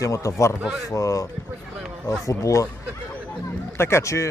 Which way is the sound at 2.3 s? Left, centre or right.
Left.